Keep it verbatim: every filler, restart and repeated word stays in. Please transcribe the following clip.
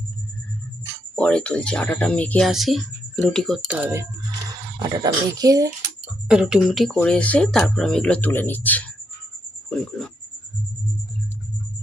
পরে তুলছি। আটাটা মেখে আসি, রুটি করতে হবে। আটাটা মেখে রুটি মুটি করে এসে তারপর আমি এগুলো তুলে নিচ্ছি ফুলগুলো।